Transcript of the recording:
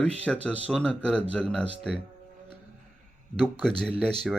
आयुष्याचं सोनं करत जगणं असते. दुःख झेलल्याशिवाय.